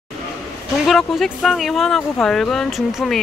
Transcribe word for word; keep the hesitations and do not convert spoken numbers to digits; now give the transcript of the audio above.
동그랗고 색상이 환하고 밝은 중품이.